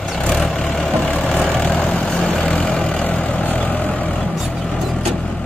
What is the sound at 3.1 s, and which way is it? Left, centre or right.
Vehicle, left.